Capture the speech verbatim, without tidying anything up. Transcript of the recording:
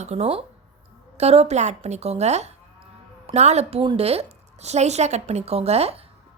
ஆகணும். கருவேப்பிலை ஆட் பண்ணிக்கோங்க. நாலு பூண்டு ஸ்லைஸாக கட் பண்ணிக்கோங்க.